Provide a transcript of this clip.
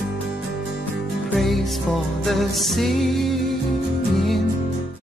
Praise for the singing.